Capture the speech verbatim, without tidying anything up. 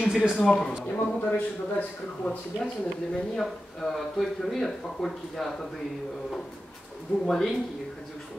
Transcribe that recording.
Интересный вопрос. Я магу, дарэчы, дадаць крыху ад сябяціны. Для мяне э, той перыяд, паколькі я тады э, быў маленькі, хадзіў.